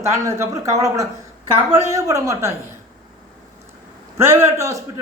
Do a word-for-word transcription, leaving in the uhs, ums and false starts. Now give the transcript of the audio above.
தாண்டினதுக்கப்புறம் கவலைப்பட கவலையே பட மாட்டாங்க. Private hospital.